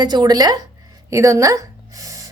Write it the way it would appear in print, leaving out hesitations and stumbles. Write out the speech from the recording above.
ചൂടിൽ ഇതൊന്ന്